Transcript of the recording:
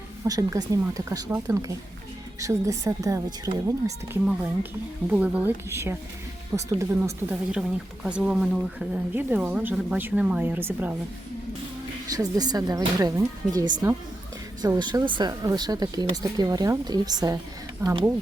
Машинка знімати кашлатинки 69 гривень, ось такі маленькі. Були великі ще по 199 гривень, їх показувала в минулих відео, але вже бачу, немає, розібрали. 69 гривень, дійсно. Залишилося лише такий ось такий варіант і все. А був.